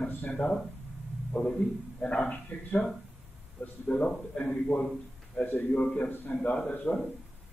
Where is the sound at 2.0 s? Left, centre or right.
Left.